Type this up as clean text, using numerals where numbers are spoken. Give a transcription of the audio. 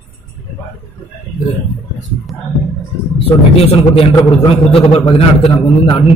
So net யூஸ்னு கொடுத்து enter கொடுக்குறோம். கொடுத்ததுக்கப்புறம் பார்த்தீங்கன்னா அடுத்து நமக்கு வந்து இந்த அட்மின்.